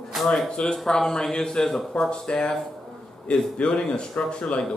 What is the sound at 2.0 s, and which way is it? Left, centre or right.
Speech, centre.